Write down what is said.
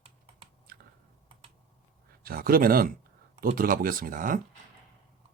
자, 그러면은 또 들어가 보겠습니다.